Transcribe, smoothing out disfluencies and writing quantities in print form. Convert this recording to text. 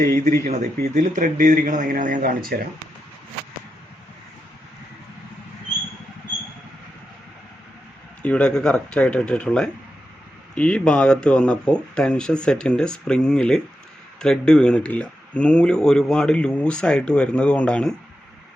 ചെയ്തിരിക്കുന്നത്. ഇപ്പോൾ ഇതിൽ ത്രെഡ് ചെയ്തിരിക്കുന്നത് എങ്ങനെയാണെന്ന് ഞാൻ കാണിച്ചു തരാം. ഇവിടെയൊക്കെ കറക്റ്റായിട്ട് ഇട്ടിട്ടുള്ള ഈ ഭാഗത്ത് വന്നപ്പോൾ ടെൻഷൻ സെറ്റിന്റെ സ്പ്രിങ്ങിൽ ത്രെഡ് വീണിട്ടില്ല. നൂല് ഒരുപാട് ലൂസായിട്ട് വരുന്നത് കൊണ്ടാണ്.